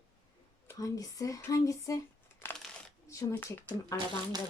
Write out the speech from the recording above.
Hangisi? Hangisi? Şunu çektim aradan ve